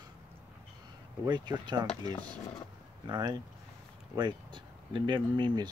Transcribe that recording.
Wait your turn, please. 9. Wait. Let me.